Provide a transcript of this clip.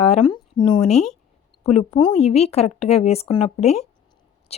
కారం, నూనె, పులుపు ఇవి కరెక్ట్గా వేసుకున్నప్పుడే.